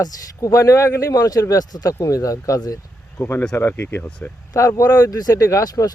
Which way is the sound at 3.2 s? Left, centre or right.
Left.